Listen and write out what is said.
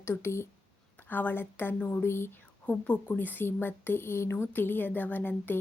ತುಟಿ. ಅವಳತ್ತ ನೋಡಿ ಹುಬ್ಬು ಕುಣಿಸಿ ಮತ್ತೆ ಏನೂ ತಿಳಿಯದವನಂತೆ.